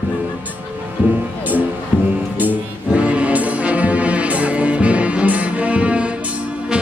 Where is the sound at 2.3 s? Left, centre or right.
Centre.